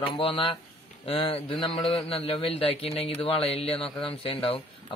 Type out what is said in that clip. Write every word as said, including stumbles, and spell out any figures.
പോകുന്ന ഇത് നമ്മൾ നല്ല വലുതാക്കിയിട്ടുണ്ടെങ്കിൽ ഇത് വളയില്ല എന്നൊക്കെ സംശയം ഉണ്ടാവും.